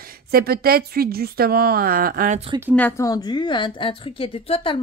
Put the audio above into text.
C'est peut-être suite justement à un truc inattendu, un truc qui était totalement